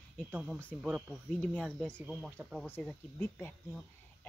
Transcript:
Então vamos embora pro vídeo, minhas bênçãos, e vou mostrar para vocês aqui de pertinho.